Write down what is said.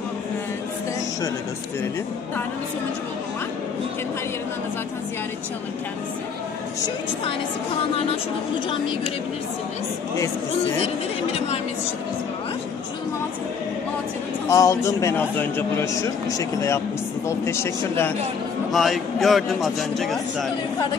İşte Şöyle gösterelim. Darülü Somuncu Baba var. Ülkenin her yerinden de zaten ziyaretçi alır kendisi. Şu üç tanesi kalanlardan şurada Ulu Camii'yi görebilirsiniz. Eskisi. Onun üzerinde de Emir Ömer Mescidimiz var. Şurada Malatya'nın tanıtım broşürü var. Aldım ben az önce broşür. Bu şekilde yapmışsınız. O teşekkürler. Hayır, gördüm az önce gösterdim. Şurada yukarıda.